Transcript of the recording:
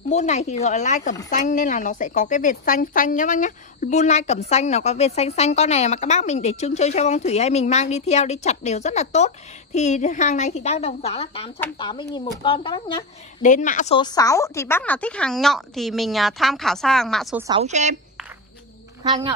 Muôn này thì gọi là lai cẩm xanh nên là nó sẽ có cái vệt xanh xanh nhá bác nhá. Muôn lai cẩm xanh nó có vệt xanh xanh. Con này mà các bác mình để trưng chơi cho phong thủy hay mình mang đi theo đi chặt đều rất là tốt. Thì hàng này thì đang đồng giá là 880.000 một con các bác nhá. Đến mã số 6 thì bác nào thích hàng nhọn thì mình tham khảo sang hàng mã số 6 cho em. Hàng nhọn.